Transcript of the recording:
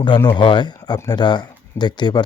উঠানো হয়, আপনারা দেখতেই পারছেন।